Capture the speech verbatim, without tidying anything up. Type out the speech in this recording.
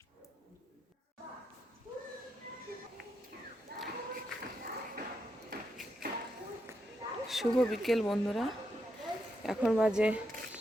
শুভ বিকেল বন্ধুরা, এখন বাজে।